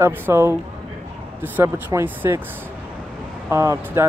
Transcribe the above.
Episode, December 26th,